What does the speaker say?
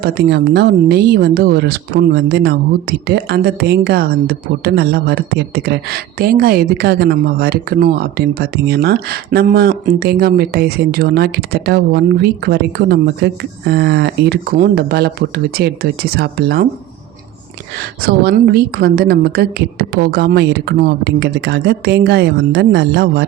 பார்த்திங்க அப்படின்னா நெய் வந்து ஒரு ஸ்பூன் வந்து நான் ஊற்றிட்டு அந்த தேங்காய் வந்து போட்டு நல்லா வறுத்து எடுத்துக்கிறேன். தேங்காய் எதுக்காக நம்ம வறுக்கணும் அப்படின்னு பார்த்திங்கன்னா, நம்ம தேங்காய் மிட்டாய் செஞ்சோன்னா கிட்டத்தட்ட 1 வீக் வரைக்கும் நமக்கு இருக்கும். டப்பாவில் போட்டு வச்சு எடுத்து வச்சு சாப்பிட்லாம். ஸோ 1 வீக் வந்து நமக்கு கெட்டு போகாமல் இருக்கணும் அப்படிங்கிறதுக்காக தேங்காயை வந்து நல்லா